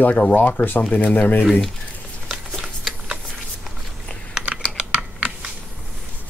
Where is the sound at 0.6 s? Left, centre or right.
Left.